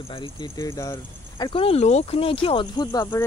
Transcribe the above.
Barricaded আর কোনো লোক নেই, কি অদ্ভুত ব্যাপার।